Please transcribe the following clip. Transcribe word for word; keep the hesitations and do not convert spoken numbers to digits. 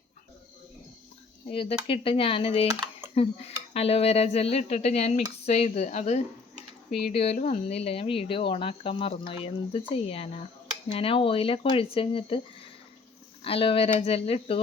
ഇതൊക്കെ ഇട്ട് ഞാനിതേ aloe vera gel ഇട്ടിട്ട് ഞാൻ മിക്സ് ചെയ്ത്, അത് വീഡിയോയിൽ വന്നില്ല. ഞാൻ വീഡിയോ ഓണാക്കാൻ മറന്നുപോയി. എന്ത് ചെയ്യാനാ. ഞാൻ ആ ഓയിലൊക്കെ ഒഴിച്ച് കഴിഞ്ഞിട്ട് aloe vera gel ഇട്ട്.